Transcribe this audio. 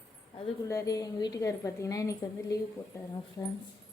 அதுக்குள்ளாரே எங்கள் வீட்டுக்காரர் பார்த்தீங்கன்னா இன்றைக்கி வந்து லீவ் போட்டாங்க ஃப்ரெண்ட்ஸ்.